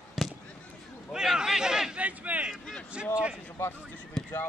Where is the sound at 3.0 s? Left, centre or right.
Centre.